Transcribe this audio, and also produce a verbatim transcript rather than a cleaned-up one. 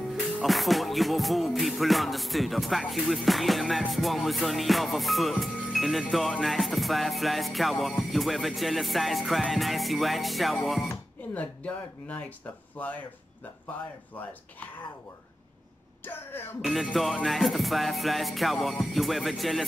I thought you of all people understood. I back you if the Air Max one was on the other foot. In the dark nights, the fireflies cower. You ever jealous eyes cry an icy white shower. In the dark nights, the flyer, the fireflies cower. Damn! In the dark nights, the fireflies cower. You ever jealous?